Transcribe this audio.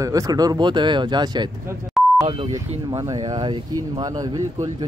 उसको डर बहुत है जा शायद। आप लोग यकीन मानो यार, यकीन मानो बिल्कुल जो।